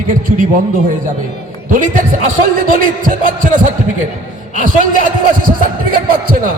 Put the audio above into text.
চুরি বন্ধ হয়ে যাবে। দলিতের আসল যে দলিত সে পাচ্ছে না সার্টিফিকেট, আসল যে আদিবাসী সে সার্টিফিকেট পাচ্ছে না।